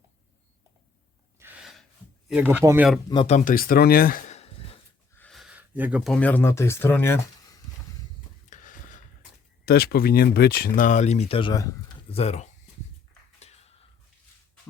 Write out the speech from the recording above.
Jego pomiar na tamtej stronie, jego pomiar na tej stronie też powinien być na limiterze 0.